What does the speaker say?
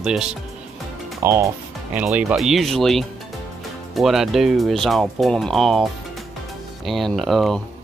This off and leave. Usually what I do is I'll pull them off and